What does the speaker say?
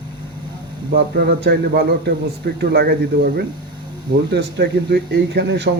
বা আপনারা চাইলে ভালো একটা মসফেটও লাগাই দিতে পারবেন। ভোল্টেজটা কিন্তু এইখানে।